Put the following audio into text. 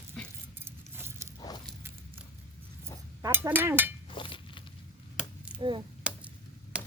ตัดซะนั่ง เออ